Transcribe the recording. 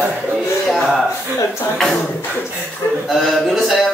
Iya. Dulu saya.